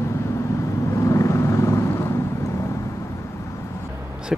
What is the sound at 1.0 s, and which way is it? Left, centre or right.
Vehicle, left.